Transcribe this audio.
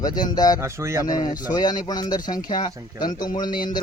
વજનદાર આ સોયા અને પણ સોયાની પણ અંદર સંખ્યા, સંખ્યા. તંતુમૂળની અંદર.